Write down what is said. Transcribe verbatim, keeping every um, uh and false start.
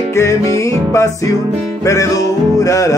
Que mi pasión perdurará.